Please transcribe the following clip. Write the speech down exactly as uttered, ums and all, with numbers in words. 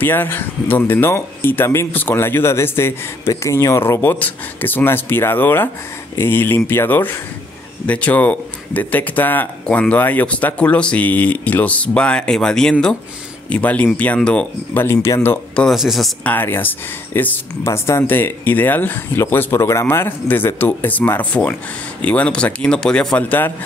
Donde no, y también pues con la ayuda de este pequeño robot que es una aspiradora y limpiador. De hecho, detecta cuando hay obstáculos y, y los va evadiendo y va limpiando, va limpiando todas esas áreas. Es bastante ideal y lo puedes programar desde tu smartphone. Y bueno, pues aquí no podía faltar.